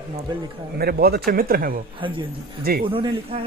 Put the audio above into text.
Novel लिखा है। मेरे बहुत अच्छे मित्र हैं वो। हाँ जी, हाँ जी। जी। उन्होंने लिखा है।